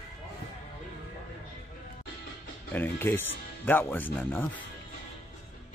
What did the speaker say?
And in case that wasn't enough,